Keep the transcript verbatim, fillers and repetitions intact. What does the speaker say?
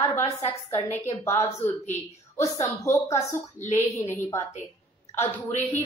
बार sex करने के बावजूद भी उस संभोग का सुख ले ही नहीं पाते, अधूरे ही।